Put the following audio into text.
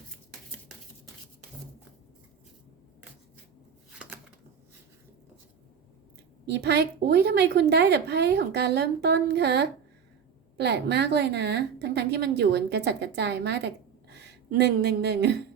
มีไพ่อุ้ยทำไมคุณได้แต่ไพ่ของการเริ่มต้นคะ แปลกมากเลยนะ ทั้งๆที่มันอยู่กันกระจัดกระจายมากแต่111